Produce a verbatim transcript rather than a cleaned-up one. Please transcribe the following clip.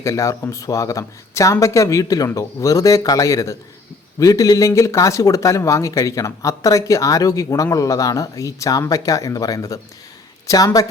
എല്ലാവർക്കും സ്വാഗതം. ചാമ്പയ്ക്ക വീട്ടിലുണ്ടോ? വെറുതെ കളയരുത്. വീട്ടിലില്ലെങ്കിൽ കാശ് കൊടുത്താലും വാങ്ങി കഴിക്കണം. അത്രയ്ക്ക് ആരോഗ്യ ഗുണങ്ങളുള്ളതാണ് ഈ ചാമ്പയ്ക്ക എന്ന് പറയുന്നത്. ചാമ്പയ്ക്ക.